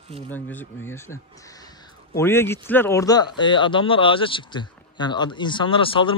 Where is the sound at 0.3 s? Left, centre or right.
Centre.